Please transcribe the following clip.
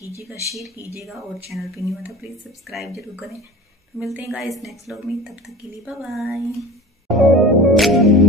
कीजिएगा, शेयर कीजिएगा और चैनल पे नहीं हो तो प्लीज़ सब्सक्राइब जरूर करें। तो मिलते हैं guys next vlog में, तब तक के लिए बाय बाय।